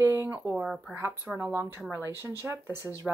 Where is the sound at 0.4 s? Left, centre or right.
Centre.